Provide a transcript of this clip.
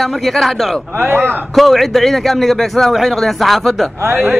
Markii qarax dhaco, kow cidda ciidanka amniga beegsadaan waxay noqdeen saxaafadda.